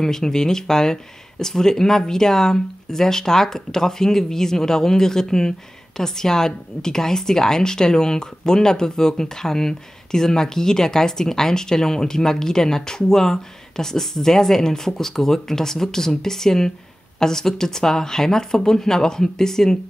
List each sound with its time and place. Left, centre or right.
0.0 s a woman's voice: centre